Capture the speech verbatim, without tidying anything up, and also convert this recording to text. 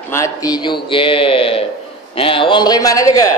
Mati juga. Ha, orang beriman ada ke?